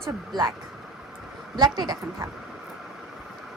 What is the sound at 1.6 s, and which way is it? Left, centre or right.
Speech, right.